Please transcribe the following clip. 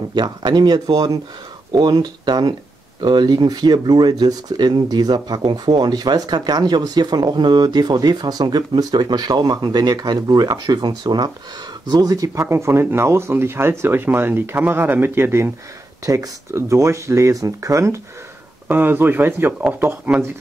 Ja, animiert worden. Und dann liegen 4 Blu-ray-Discs in dieser Packung vor. Und ich weiß gerade gar nicht, ob es hiervon auch eine DVD-Fassung gibt. Müsst ihr euch mal schlau machen, wenn ihr keine Blu-ray-Abspielfunktion habt. So sieht die Packung von hinten aus und ich halte sie euch mal in die Kamera, damit ihr den Text durchlesen könnt. So, ich weiß nicht, ob auch doch, man sieht